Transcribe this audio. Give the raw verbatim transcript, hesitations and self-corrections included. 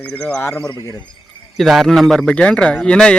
ಇದು ಆರು ನಂಬರ್ ಬಗ್ಗೆ ಇರೋದು. ಇದು ಆರು ನಂಬರ್ ಬಗ್ಗೆ ಏನ್ರ? ಏನ.